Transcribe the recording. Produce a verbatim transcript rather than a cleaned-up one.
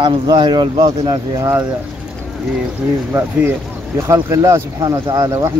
عن الظاهر والباطنة في هذا في في في, في خلق الله سبحانه وتعالى. وإحنا.